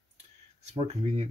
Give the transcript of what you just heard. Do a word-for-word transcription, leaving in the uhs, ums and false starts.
It's more convenient.